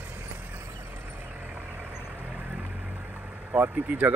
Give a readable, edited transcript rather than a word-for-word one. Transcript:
Parking की जगह।